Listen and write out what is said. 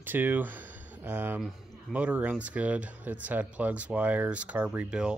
Two, motor runs good. It's had plugs, wires, carb rebuilt.